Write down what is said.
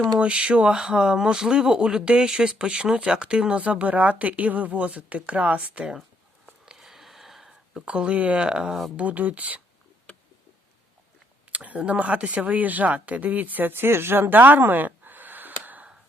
Що, можливо, у людей щось почнуть активно забирати і вивозити, красти, коли будуть намагатися виїжджати. Дивіться, ці жандарми.